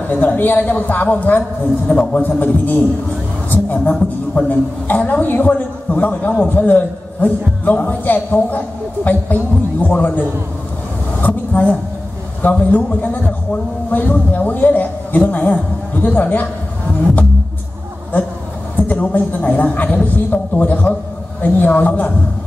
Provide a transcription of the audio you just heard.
เป็นเท่าไหร่ มีอะไรจะปรึกษาผมฉัน เออฉันจะบอกว่าฉันมาอยู่ที่นี่ ฉันแอบรักผู้หญิงคนหนึ่ง แอบแล้วผู้หญิงคนหนึ่ง ถูกต้อง เหมือนกับผมฉันเลย เฮ้ย ลงไปแจกธงก็ไปปิ๊งผู้หญิงคนคนหนึ่ง เขาเป็นใครอ่ะ ก็ไม่รู้เหมือนกันนะแต่คนวัยรุ่นแถวเนี้ยแหละ อยู่ตรงไหนอ่ะ อยู่แถวๆเนี้ย แล้วฉันจะรู้ไหมอยู่ตรงไหนล่ะ อาจจะไม่ชี้ตรงตัวเดี๋ยวเขาไปเหี่ยว เอาล่ะ